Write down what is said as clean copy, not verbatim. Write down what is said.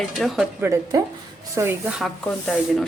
ಇಟ್ಟರೆ ಹೊತ್ತು ಬಿಡುತ್ತೆ. ಸೊ ಈಗ ಹಾಕ್ಕೊತಾ ಇದ್ದೀನಿ.